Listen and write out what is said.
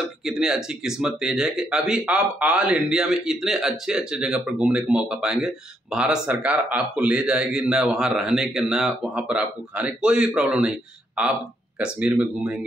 कितनी अच्छी किस्मत तेज है कि अभी आप ऑल इंडिया में इतने अच्छे अच्छे जगह पर घूमने का मौका पाएंगे। भारत सरकार आपको ले जाएगी, न वहाँ रहने के न वहाँ पर आपको खाने, कोई भी प्रॉब्लम नहीं। आप कश्मीर में घूमेंगे।